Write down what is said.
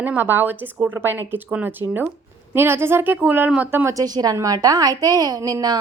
మా బావ వచ్చి స్కూటర్ పైన ఎక్కించుకొని వచ్చిండు. నేను వచ్చేసరికి కూలోళ్ళు మొత్తం వచ్చేసిర్రు అనమాట. అయితే నిన్న